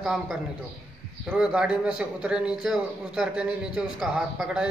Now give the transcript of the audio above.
काम करने दो। फिर वो गाड़ी में से उतरे नीचे, उतर के नहीं नीचे उसका हाथ पकड़ा।